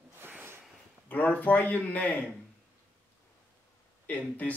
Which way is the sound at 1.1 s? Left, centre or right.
Left.